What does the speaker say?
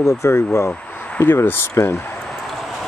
Hold up very well. Let me give it a spin.